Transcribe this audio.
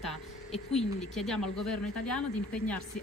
E quindi chiediamo al governo italiano di impegnarsi.